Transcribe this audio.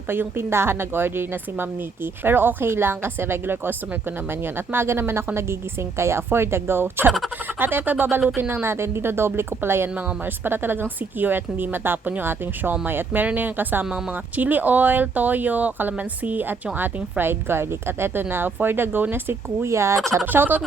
Pa yung tindahan, nag-order na si Ma'am Nikki. Pero okay lang kasi regular customer ko naman yon. At maaga naman ako nagigising kaya for the go. Charot. At eto, babalutin lang natin. Dinodoble ko pala yan, mga Mars, para talagang secure at hindi matapon yung ating siomai. At meron na yung kasamang mga chili oil, toyo, kalamansi, at yung ating fried garlic. At eto na, for the go na si Kuya. Charot. Shoutout.